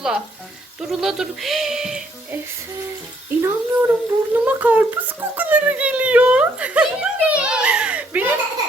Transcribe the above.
Durula dur. Efe, inanmıyorum, burnuma karpuz kokuları geliyor. Benim.